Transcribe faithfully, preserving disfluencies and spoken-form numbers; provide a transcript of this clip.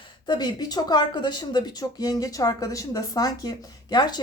Tabii birçok arkadaşım da, birçok yengeç arkadaşım da sanki gerçekten